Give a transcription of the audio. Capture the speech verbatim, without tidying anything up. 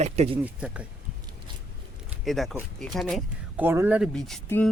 একটা জিনিস দেখাই, এ দেখো, এখানে করলার বীজ তিন।